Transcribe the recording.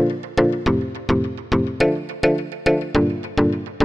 (no speech)